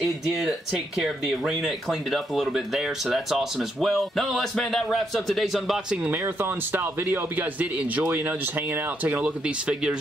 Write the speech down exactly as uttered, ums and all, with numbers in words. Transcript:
It did take care of the arena. It cleaned it up a little bit there, so that's awesome as well. Nonetheless, man, that wraps up today's unboxing marathon style video. Hope you guys did enjoy, you know, just hanging out, taking a look at these figures.